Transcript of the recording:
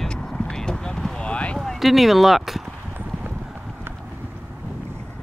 Squeeze, good boy. Didn't even look.